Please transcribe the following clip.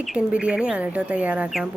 Chicken ബിരിയാണിയാണ് കേട്ടോ തയ്യാറാക്കാൻ.